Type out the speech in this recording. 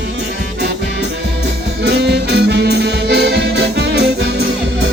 (no speech)